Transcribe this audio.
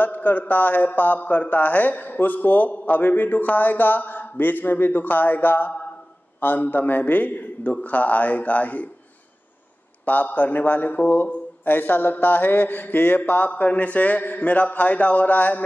करता है, पाप करता है, उसको अभी भी दुख आएगा, बीच में भी दुख आएगा, अंत में भी दुख आएगा ही। पाप करने वाले को ऐसा लगता है कि ये पाप करने से मेरा फायदा हो रहा है।